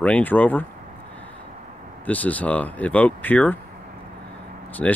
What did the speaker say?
Range Rover. This is Evoque Pure. It's an